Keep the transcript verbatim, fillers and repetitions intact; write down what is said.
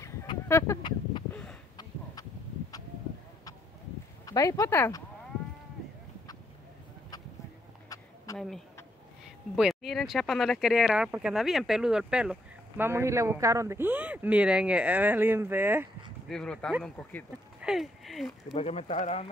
¿Va, pota? Mami. Bueno, miren, Chapa, no les quería grabar porque anda bien peludo el pelo. Vamos a irle a buscar donde. ¡Ah! Miren, Evelyn, ve. Disfrutando un coquito. ¿Y por qué me está grabando?